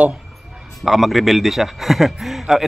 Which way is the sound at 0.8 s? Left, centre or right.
Centre.